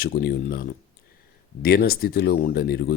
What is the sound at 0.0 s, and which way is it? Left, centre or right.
Speech, left.